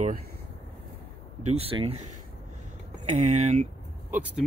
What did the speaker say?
Duesing, and looks to